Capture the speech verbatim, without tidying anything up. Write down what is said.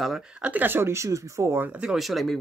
I think I showed these shoes before. I think I only showed like maybe